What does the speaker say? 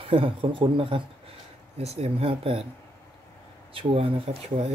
คุ้นๆนะครับ SM58 ชัวร์นะครับ ชัวร์